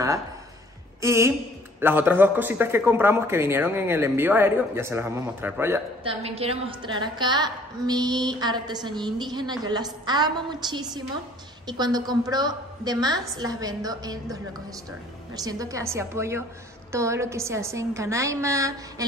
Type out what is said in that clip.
Y las otras dos cositas que compramos que vinieron en el envío aéreo, ya se las vamos a mostrar por allá. También quiero mostrar acá mi artesanía indígena. Yo las amo muchísimo. Y cuando compro de más, las vendo en Dos Locos Store. Pero siento que así apoyo todo lo que se hace en Canaima, en